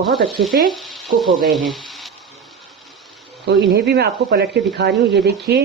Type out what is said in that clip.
बहुत अच्छे से कुक हो गए हैं। तो इन्हें भी मैं आपको पलट के दिखा रही हूँ। ये देखिए।